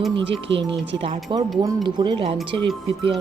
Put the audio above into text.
নিজে খেয়ে নিয়েছি। তারপর বোন দুপুরে লাঞ্চের প্রিপেয়ার।